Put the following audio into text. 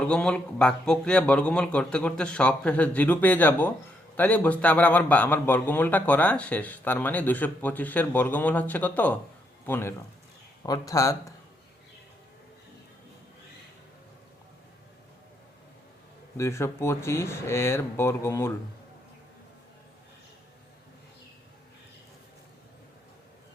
বর্গমূল ভাগ প্রক্রিয়া বর্গমূল করতে করতে সব শেষে জিরো পেয়ে যাব, তাহলে বুঝতে আবার আমার বর্গমূলটা করা শেষ। তার মানে 225-এর বর্গমূল হচ্ছে কত? 15। অর্থাৎ 225 এর বর্গমূল।